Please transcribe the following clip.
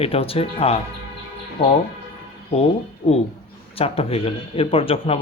এটা হচ্ছে আ, অ, ও, উ, চারটা হয়ে গেল। এরপর যখন আবার